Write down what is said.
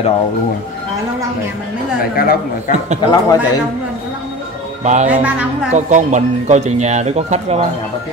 Đồ luôn rồi. Lâu lâu nhà mình mới lên. Này cá lóc này, cá lóc hả chị? Ba có mình coi chừng nhà để có khách đó bác.